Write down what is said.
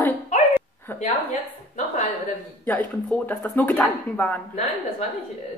Ja, und jetzt? Nochmal, oder wie? Ja, ich bin froh, dass das nur Gedanken waren. Nein, das war nicht.